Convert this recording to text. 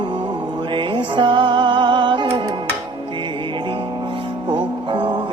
ദൂരെ സാഗരം തേടി.